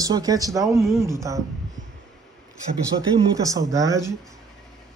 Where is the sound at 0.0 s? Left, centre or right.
Centre.